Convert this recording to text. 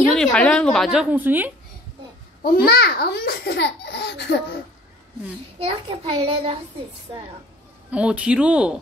콩순이 발레하는 거 맞아, 콩순이? 네. 엄마, 엄마. 이렇게 발레를 할 수 있어요. 어, 뒤로.